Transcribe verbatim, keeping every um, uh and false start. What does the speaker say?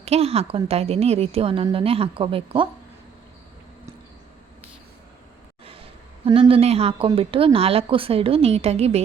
ಹಾಕ್ಕೊತಾ ಇದ್ದೀನಿ. ಈ ರೀತಿ ಒಂದೊಂದನ್ನೇ ಹಾಕ್ಕೋಬೇಕು. ಒಂದೊಂದನ್ನೇ ಹಾಕ್ಕೊಂಬಿಟ್ಟು ನಾಲ್ಕು ಸೈಡು ನೀಟಾಗಿ.